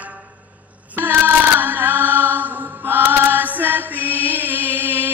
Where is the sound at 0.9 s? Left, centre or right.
Right.